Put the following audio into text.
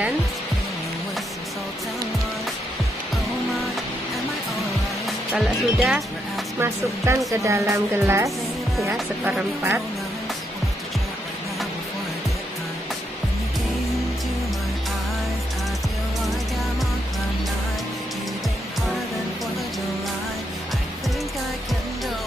Kalau sudah, masukkan ke dalam gelas ya, seperempat.